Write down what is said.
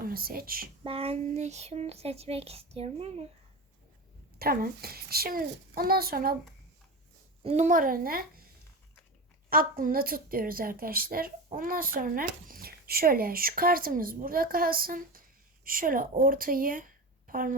Seç. Ben de şunu seçmek istiyorum ama. Tamam. Şimdi ondan sonra numaranı aklında tut diyoruz arkadaşlar. Ondan sonra şöyle şu kartımız burada kalsın. Şöyle ortayı parmak.